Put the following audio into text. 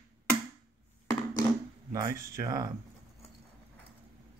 Nice job.